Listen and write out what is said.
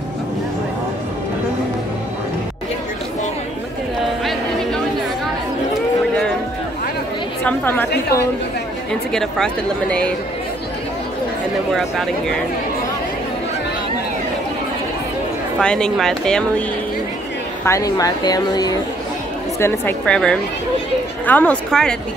Look at us. We're done. Time to find my people and to get a frosted lemonade. And then we're up out of here. Finding my family. Finding my family. It's gonna take forever. I almost cried at the